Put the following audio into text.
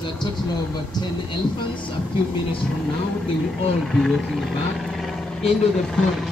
A total of 10 elephants. A few minutes from now, they will all be walking back into the forest.